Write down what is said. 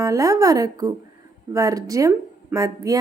వరకు. వర్జ్యం.